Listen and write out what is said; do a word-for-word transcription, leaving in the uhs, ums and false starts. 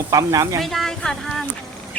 ปั๊มน้ำยัง ไม่ได้ค่ะท่าน